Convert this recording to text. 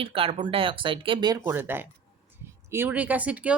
Carbon die অক্সাইডকে বের করে দেয়। ইউরিক অ্যাসিডকেও।